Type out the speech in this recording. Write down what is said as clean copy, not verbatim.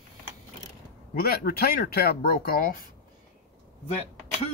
Well, that retainer tab broke off. That